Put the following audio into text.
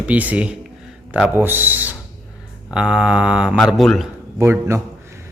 PC, tapos marble board, no.